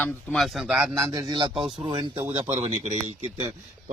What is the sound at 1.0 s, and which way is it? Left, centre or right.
Speech, right.